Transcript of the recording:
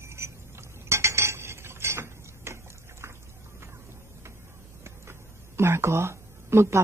Marco,